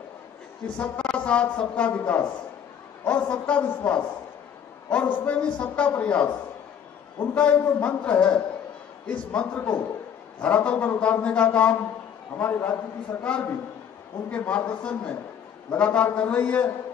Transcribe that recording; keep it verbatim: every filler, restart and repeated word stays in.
कि सबका साथ, सबका विकास और सबका विश्वास और उसमें भी सबका प्रयास, उनका ये जो मंत्र है, इस मंत्र को धरातल पर उतारने का काम हमारे राज्य की सरकार भी उनके मार्गदर्शन में लगातार कर रही है।